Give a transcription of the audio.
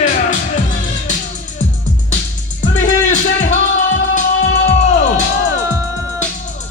Let me hear you say ho!